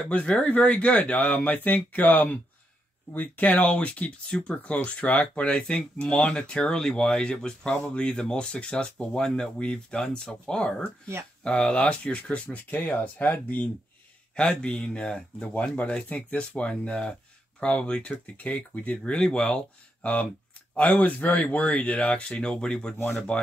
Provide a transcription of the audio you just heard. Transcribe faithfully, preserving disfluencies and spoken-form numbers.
It was very, very good. Um, I think um, we can't always keep super close track, but I think monetarily wise, it was probably the most successful one that we've done so far. Yeah. Uh, last year's Christmas Chaos had been had been uh, the one, but I think this one uh, probably took the cake. We did really well. Um, I was very worried that actually nobody would want to buy.